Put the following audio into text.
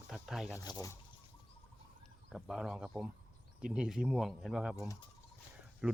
ทักทายกันครับผม กับบ่าวน้องครับผม กินที่สีม่วงเห็นไหมครับผม